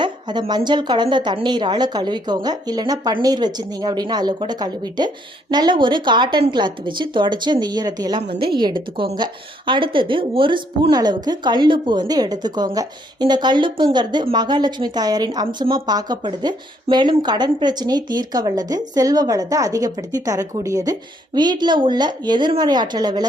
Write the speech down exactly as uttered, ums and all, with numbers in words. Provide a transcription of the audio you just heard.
அதை மஞ்சள் கலந்த தண்ணீரால் கழுவிக்கோங்க. இல்லைன்னா பன்னீர் வச்சுருந்தீங்க அப்படின்னா அதில் கூட கழுவிட்டு நல்ல ஒரு காட்டன் கிளாத் வச்சு தொடச்சி அந்த ஈரத்தையெல்லாம் வந்து எடுத்துக்கோங்க. அடுத்தது ஒரு ஸ்பூன் அளவுக்கு கல்லுப்பு வந்து எடுத்துக்கோங்க. இந்த கல்லுப்புங்கிறது மகாலட்சுமி தாயாரின் அம்சமாக பார்க்கப்படுது. மேலும் கடன் பிரச்சனையை தீர்க்க வல்லது, செல்வ வளத்தை அதிகப்படுத்தி தரக்கூடியது. வீட்டில் உள்ள எதிர்மறை ஆற்றலை வில